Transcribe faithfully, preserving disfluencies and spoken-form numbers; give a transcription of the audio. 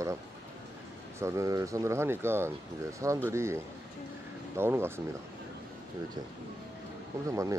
바람 서늘서늘 하니까 이제 사람들이 나오는 것 같습니다. 이렇게 엄청 많네요.